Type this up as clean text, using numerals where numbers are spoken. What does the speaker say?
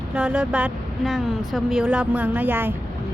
รอรถบัสนั่งชมวิวรอบเมืองนะยาย